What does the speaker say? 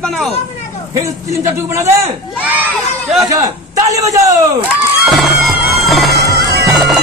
बनाओ। फिर तीन चार बना दे। अच्छा ताली बजाओ।